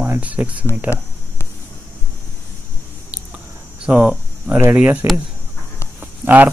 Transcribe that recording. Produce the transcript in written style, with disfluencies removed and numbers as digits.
0.6 meter. So radius is r.